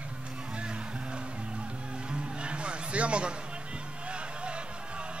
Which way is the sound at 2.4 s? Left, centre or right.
Right.